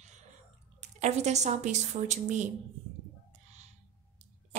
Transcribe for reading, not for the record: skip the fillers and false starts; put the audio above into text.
Everything sounds peaceful to me.